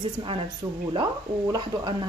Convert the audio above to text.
الزيت معنا بسهولة، ولاحظوا ان.